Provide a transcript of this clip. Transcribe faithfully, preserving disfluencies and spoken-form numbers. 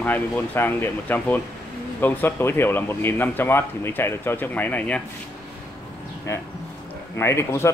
hai mươi vôn sang điện một trăm vôn. Công suất tối thiểu là một nghìn năm trăm oát thì mới chạy được cho chiếc máy này nhé. Đấy. Máy thì công suất.